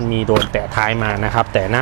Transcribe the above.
มีโดนแตะท้ายมานะครับ แต่หน้า